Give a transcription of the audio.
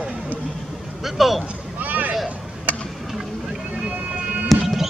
Good ball.